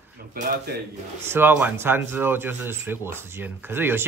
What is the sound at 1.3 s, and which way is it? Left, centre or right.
A woman's voice, centre.